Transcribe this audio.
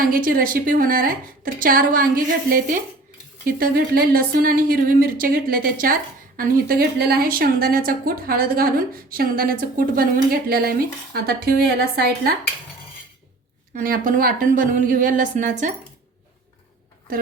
वांग्याची रेसिपी होणार आहे. तर 4 वांगी घेतले ते, इथं घेतले लसूण आणि हिरवी मिरची घेतले त्या 4, आणि इथं घेतलेला आहे शेंगदाण्याचा कूट, हळद घालून शेंगदाण्याचं कूट बनवून घेतलेला आहे मी. आता ठेवूया याला साईडला आणि आपण वाटण बनवून घेऊया लसणाचं. तर.